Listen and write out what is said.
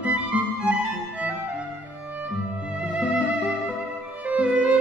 (no speech)